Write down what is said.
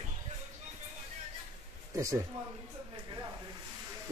ऐसे।